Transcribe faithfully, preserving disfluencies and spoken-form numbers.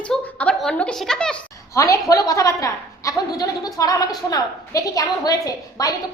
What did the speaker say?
কিছু আবার অন্যকে শেখাতে আস। অনেক হলো কথাবার্তা, এখন দুজনে দুটো ছড়া আমাকে শোনাও, দেখি কেমন হয়েছে। বাইরে তো।